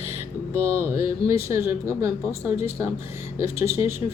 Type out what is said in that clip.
Bo myślę, że problem powstał gdzieś tam we wcześniejszym.